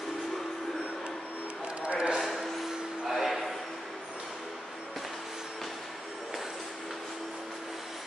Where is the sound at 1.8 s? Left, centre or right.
Right.